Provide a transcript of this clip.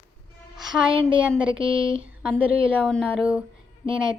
Hi అండి అందరికీ. అందరూ ఎలా ఉన్నారు? నేనైతే.